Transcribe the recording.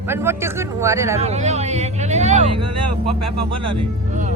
มันมดจะขึ้นหัวได้ละลูก เร็วๆเอกเร็ว เร็วๆป๊อปแป๊บมาเมื่อไหร่นี่